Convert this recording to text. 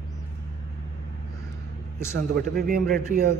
इस तरह दुपट्टे पे भी एम्ब्रॉयडरी आ।